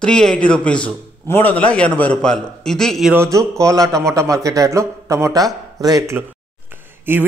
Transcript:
380 rupees, 380 రూపాయలు. ఇది ఈరోజు కోలా టమోటా మార్కెట్ యార్డ్లో టమోటా రేట్లు. ఈ.